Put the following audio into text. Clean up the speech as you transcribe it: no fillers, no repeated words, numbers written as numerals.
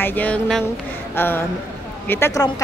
យើងនឹងនិយាយទៅក្រុម។